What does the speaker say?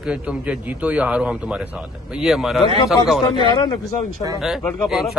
कि तुम जो जीतो या हारो, हम तुम्हारे साथ हैं। ये हमारा सबका होना चाहिए। आ रहा है नकवी साहब, इंशाल्लाह वर्ल्ड कप आ रहा है।